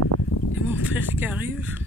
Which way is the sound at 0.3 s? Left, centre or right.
Left.